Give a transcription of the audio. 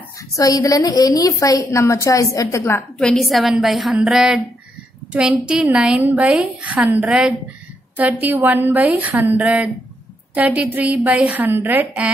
So இதுலேருந்து any five நம்ம choice எடுத்துக்கலாம். 27 by 100, 29 by 100, 31 by 100, 33 by 100.